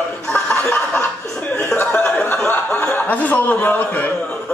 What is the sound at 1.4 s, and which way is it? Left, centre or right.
Speech, centre.